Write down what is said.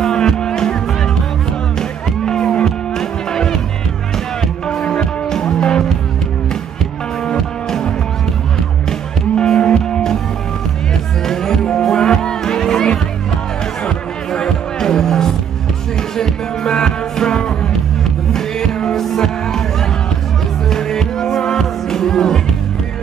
Is there anyone who ever remembers changing their mind from the pain outside? Is there anyone who